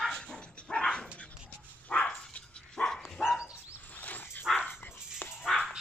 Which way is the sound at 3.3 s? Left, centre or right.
Centre.